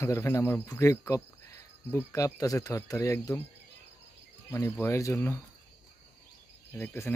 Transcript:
করবেন, আমার বুক কাঁপতাছে থরথরে একদম, মানে ভয়ের জন্য। দেখতেছেন।